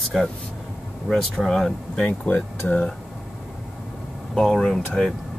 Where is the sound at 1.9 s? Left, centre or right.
Left.